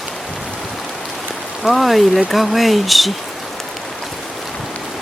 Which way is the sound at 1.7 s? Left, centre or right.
Centre.